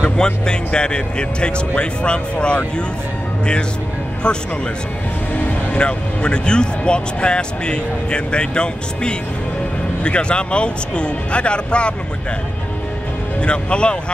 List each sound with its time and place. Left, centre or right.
0.0 s speech: centre
5.3 s music: left
5.8 s speech: left
13.4 s speech: left